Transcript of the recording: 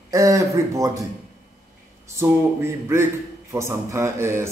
Everybody. So we break for some time.